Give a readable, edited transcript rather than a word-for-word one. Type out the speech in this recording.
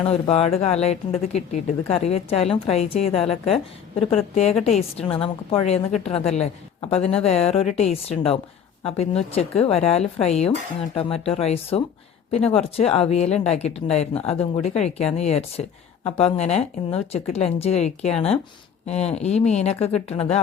ഒരുപാട് കാലമായിട്ടുണ്ട് ഇത് കിട്ടിയിട്ട്. ഇത് കറി വെച്ചാലും ഫ്രൈ ചെയ്താലൊക്കെ ഒരു പ്രത്യേക ടേസ്റ്റാണ്. നമുക്ക് പുഴയിൽ നിന്ന് കിട്ടണതല്ലേ, അപ്പോൾ അതിന് വേറൊരു ടേസ്റ്റ് ഉണ്ടാവും. അപ്പോൾ ഇന്ന് ഉച്ചക്ക് വരാൽ ഫ്രൈയും ടൊമാറ്റോ റൈസും പിന്നെ കുറച്ച് അവിയൽ ഉണ്ടാക്കിയിട്ടുണ്ടായിരുന്നു, അതും കൂടി കഴിക്കാമെന്ന് വിചാരിച്ച്. അപ്പോൾ അങ്ങനെ ഇന്ന് ഉച്ചക്ക് ലഞ്ച് കഴിക്കുകയാണ്. ഈ മീനൊക്കെ കിട്ടണത്.